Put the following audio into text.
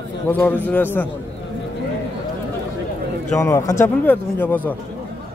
Bozoringizni bersin. Jonivor qancha pul berdi bunga bozor?